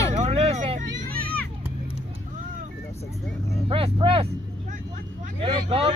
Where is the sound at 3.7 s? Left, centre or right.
Right.